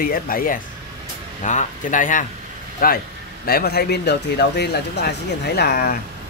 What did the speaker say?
S7 S. Đó, trên đây ha. Rồi, để mà thay pin được thì đầu tiên là chúng ta sẽ nhìn thấy là.